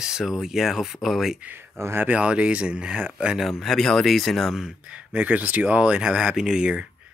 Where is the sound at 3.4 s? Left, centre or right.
Centre.